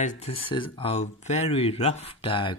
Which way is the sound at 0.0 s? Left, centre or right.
Centre.